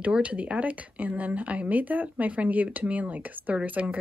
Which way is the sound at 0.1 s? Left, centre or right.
Right.